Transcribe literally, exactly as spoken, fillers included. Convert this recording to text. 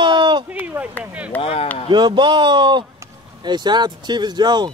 Right now. Wow. Good ball. Hey, shout out to Chiefs Jones.